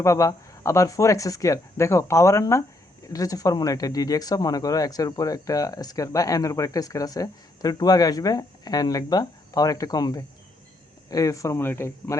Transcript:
পাবা। আবার 4x square, দেখো পাওয়ার না, এটা হচ্ছে ফর্মুলা, এটা ddx of মনে করো এক্সের উপর একটা স্কোয়ার বা এনের উপর একটা স্কোয়ার আছে, তাহলে 2 আগে আসবে, এন লিখবা, পাওয়ার একটা কমবে, এই ফর্মুলাটাই। মানে।